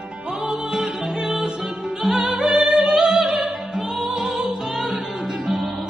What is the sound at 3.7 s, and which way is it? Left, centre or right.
Opera, centre.